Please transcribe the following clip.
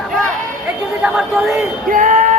এই গেজেট আমার দলিল।